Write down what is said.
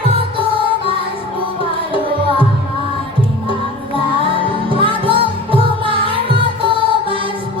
মতো বাসবো ভালো আমার বাংলা, মাগো তোমার মতো বাসবো।